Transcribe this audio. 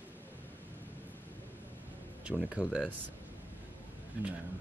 Do you want to kill this? No.